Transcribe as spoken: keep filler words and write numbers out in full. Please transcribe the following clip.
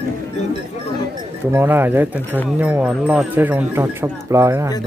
Tụi nó là giấy tiền cho nhau lo chế rong cho chấp lại nè.